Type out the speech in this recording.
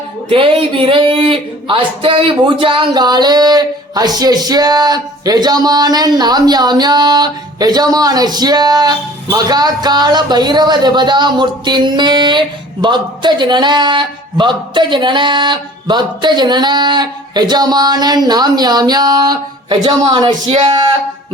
தேய்பிரை அஷ்டமி பூஜாங்காலே அஸ்யஸ்ய எஜமானன் நாம்யாம்யா எஜமானஸ்ய மகாகால பைரவ தேவதா மூர்த்தின்மே பக்த ஜனன பக்த ஜனன பக்த ஜனன எஜமானன் நாம்யாம்யா எஜமானஸ்ய.